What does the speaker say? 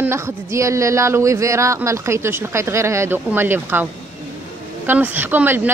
ناخذ ديال l'aloe vera ما لقيتوش، لقيت غير هادو هما اللي بقاو. كنصحكم البنات.